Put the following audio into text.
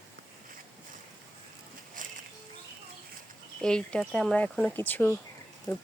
এইটাতে আমরা এখনো কিছু।